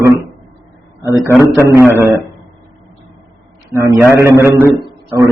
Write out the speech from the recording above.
அது கருத்தன்மையாக நாம் யாரிடமிருந்து.